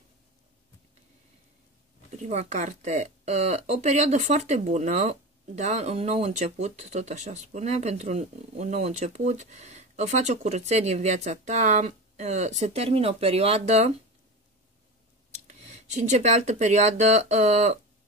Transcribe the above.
Prima carte. O perioadă foarte bună, da, un nou început, tot așa spune, pentru un nou început, faci o curățenie în viața ta, se termină o perioadă și începe altă perioadă.